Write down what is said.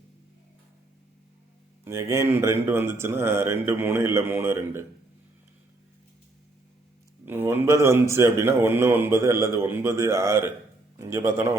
Again 2 வந்துச்சுன்னா 2 3 இல்லை 3 2. 9 வந்துச்சு அப்படின்னா 1 9 அல்லது 9 6. இங்கே பார்த்தோன்னா.